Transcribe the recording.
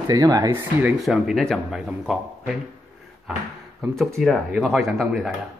就因為喺 ceiling 上邊咧就唔係咁覺，OK 啊，咁足之咧，應該開盞燈俾你睇啦。